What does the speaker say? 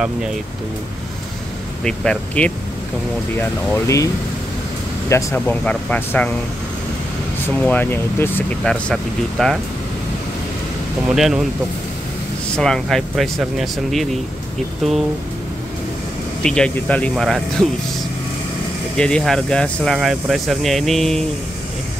Dalamnya itu repair kit, kemudian oli, jasa bongkar pasang, semuanya itu sekitar 1 juta. Kemudian untuk selang high pressure-nya sendiri itu 3.500.000. Jadi harga selang high pressure-nya ini.